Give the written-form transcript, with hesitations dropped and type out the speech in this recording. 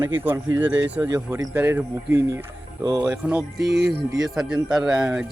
অনেকেই কনফিউজে রয়েছে যে হরিদ্বারের বুকিং নিয়ে। তো এখনও অবধি ডিজে সার্জেন তার।